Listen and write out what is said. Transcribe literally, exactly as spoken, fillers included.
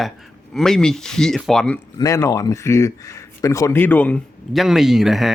ไม่มีคี front แน่นอนคือเป็นคนที่ดวงยั่งนีนะฮะ